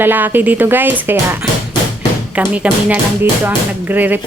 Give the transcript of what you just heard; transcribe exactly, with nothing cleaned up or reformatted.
Lalaki dito, guys, kaya kami-kami na lang dito ang nagre.